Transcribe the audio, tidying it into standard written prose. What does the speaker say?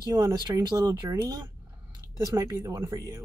You on a strange little journey, this might be the one for you.